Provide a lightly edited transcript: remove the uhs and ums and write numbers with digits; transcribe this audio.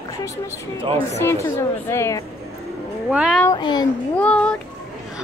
Christmas tree and Santa's over there. Wow, and what?